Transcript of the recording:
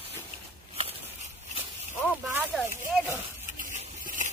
맞아, 얘도.